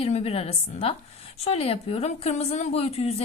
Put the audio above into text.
21 arasında. Şöyle yapıyorum. Kırmızının boyutu 150.